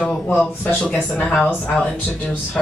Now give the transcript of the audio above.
Special guest in the house. I'll introduce her.